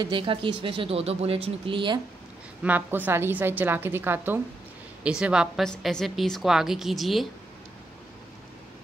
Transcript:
देखा कि इसमें से दो दो बुलेट्स निकली है। मैं आपको सारी की सारी चला के दिखाता हूँ। इसे वापस ऐसे पीस को आगे कीजिए।